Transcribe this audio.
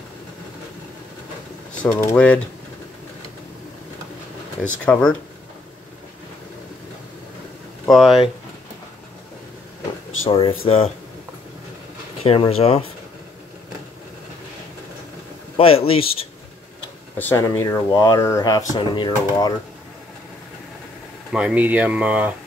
So the lid is covered by, sorry if the camera's off, by at least a centimeter of water or half centimeter of water. My medium